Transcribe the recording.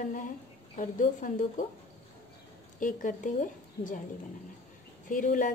करना है और दो फंदों को एक करते हुए जाली बनाना है। फिर उला।